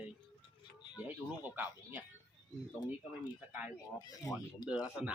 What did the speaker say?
เดี๋ยวให้ดูรูปเก่าๆผมเนี่ย ตรงนี้ก็ไม่มีสกายวอล์กแต่ก่อนผมเดินลักษณะ